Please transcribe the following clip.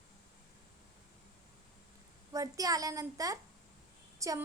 वरती आल्यानंतर.